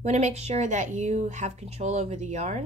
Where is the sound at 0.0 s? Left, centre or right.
Right.